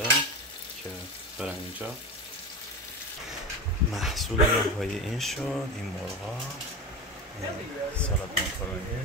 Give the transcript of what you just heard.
که برن اینجا. محصول نهایی این شد، این مرغا، این سالاد ماکارونی.